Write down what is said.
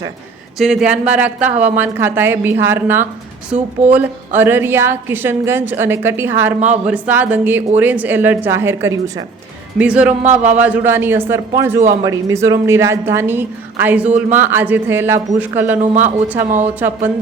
જેને ધ્યાનમાં રાખતા હવામાન ખાતાએ બિહારના સુપોલ, અરરિયા, કિશનગંજ અને કટિહારમાં વરસાદ અંગે ઓરેન્જ એલર્ટ જાહેર કર્યું છે. મિઝોરમમાં વાવાઝોડાની અસર પણ જોવા મળી. મિઝોરમની રાજધાની આઇઝોલમાં આજે થયેલા ભૂસ્ખલનોમાં ઓછામાં ઓછા 15